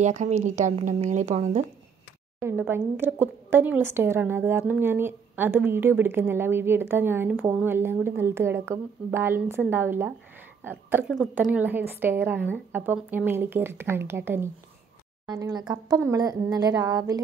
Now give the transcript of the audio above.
റെഡിയാക്കാൻ വേണ്ടിയിട്ടാണ് മേളിൽ പോണത്. ഉണ്ട്, ഭയങ്കര കുത്തനെയുള്ള സ്റ്റെയറാണ്. അത് കാരണം ഞാൻ അത് വീഡിയോ പിടിക്കുന്നില്ല. വീഡിയോ എടുത്താൽ ഞാനും ഫോണും എല്ലാം കൂടി നിലത്ത് കിടക്കും, ബാലൻസ് ഉണ്ടാവില്ല. അത്രയ്ക്ക് കുത്തനെയുള്ള സ്റ്റെയറാണ്. അപ്പം ഞാൻ മേളിൽ കയറിയിട്ട് കാണിക്കാം കേട്ടോ. ഇനി സാധനങ്ങൾ കപ്പ നമ്മൾ ഇന്നലെ രാവിലെ.